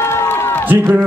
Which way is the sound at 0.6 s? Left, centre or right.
Right.